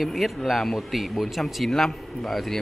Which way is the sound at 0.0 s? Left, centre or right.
Centre.